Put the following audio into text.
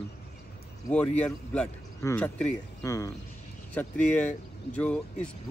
Warrior blood, क्षत्रिय, क्षत्रिय जो इस।